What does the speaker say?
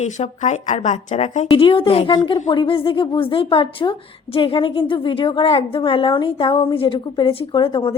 এইসব খাই, আর বাচ্চারা খায়। ভিডিওতে এখানকার পরিবেশ দেখে বুঝতেই পারছো যে এখানে কিন্তু ভিডিও করা একদম অ্যালাউ নেই, তাও আমি যেটুকু পেরেছি করে তোমাদের।